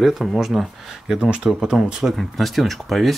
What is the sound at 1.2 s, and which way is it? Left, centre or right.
Speech, centre.